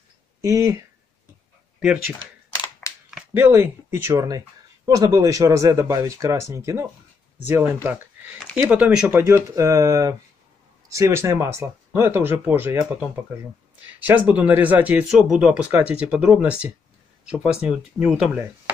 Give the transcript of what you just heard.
И перчик белый и черный. Можно было еще розе добавить красненький, но сделаем так. И потом еще пойдет сливочное масло. Но это уже позже, я потом покажу. Сейчас буду нарезать яйцо, буду опускать эти подробности, чтобы вас не утомлять.